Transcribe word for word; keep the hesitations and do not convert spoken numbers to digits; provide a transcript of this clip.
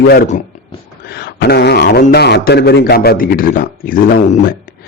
இருக்கும். ஆனால் அவன் தான் அத்தனை பேரையும் காப்பாற்றிக்கிட்டு இருக்கான். இதுதான் உண்மை.